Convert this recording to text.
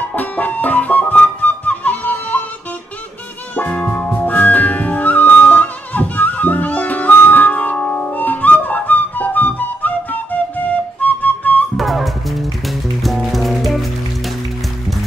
(no speech)